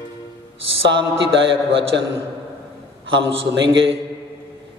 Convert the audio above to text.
शांतिदायक वचन हम सुनेंगे।